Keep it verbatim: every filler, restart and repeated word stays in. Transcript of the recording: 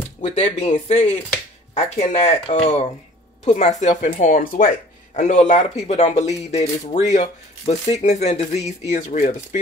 With that being said, I cannot uh, put myself in harm's way. I know a lot of people don't believe that it's real, but sickness and disease is real. The spirit